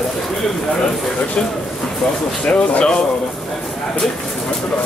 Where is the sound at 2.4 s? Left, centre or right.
Left.